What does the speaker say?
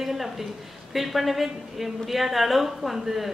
அப்படி ஃபீல் பண்ணவே முடியாத அளவுக்கு வந்து.